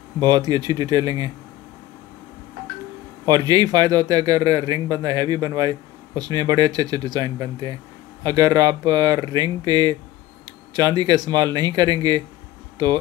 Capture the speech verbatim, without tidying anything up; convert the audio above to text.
बहुत ही अच्छी डिटेलिंग है। और यही फ़ायदा होता है अगर रिंग बंदा हैवी बनवाए, उसमें बड़े अच्छे अच्छे डिज़ाइन बनते हैं। अगर आप रिंग पे चांदी का इस्तेमाल नहीं करेंगे तो।